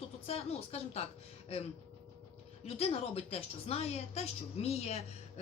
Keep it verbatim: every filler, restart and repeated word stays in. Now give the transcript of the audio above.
То це, ну, скажімо так, ем, людина робить те, що знає, те, що вміє.